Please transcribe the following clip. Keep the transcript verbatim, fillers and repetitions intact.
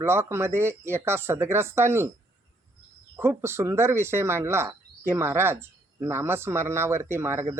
ब्लॉकमध्ये एका सदग्रस्तांनी खूप सुंदर विषय मांडला की महाराज, नामस्मरणावरती मार्गदर्शन.